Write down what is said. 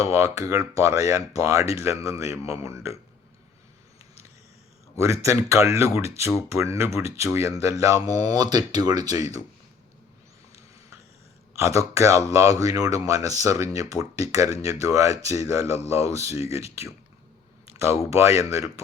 വാക്കുകൾ പറയാൻ പാടില്ലെന്ന് നിയമമുണ്ട്. ഒരുത്തൻ കള്ള് കുടിച്ചു, പെണ്ണ് പിടിച്ചു, എന്തെല്ലാമോ തെറ്റുകൾ ചെയ്തു. അതൊക്കെ അള്ളാഹുവിനോട് മനസ്സറിഞ്ഞ് പൊട്ടിക്കരഞ്ഞ് ദുആ ചെയ്താൽ അള്ളാഹു സ്വീകരിക്കും. തൗബ എന്നൊരു